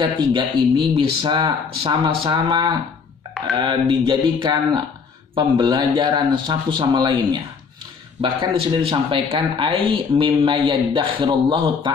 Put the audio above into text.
Ketiga ini bisa sama-sama dijadikan pembelajaran satu sama lainnya. Bahkan di sini disampaikan ai mimma yaddakhirullahu.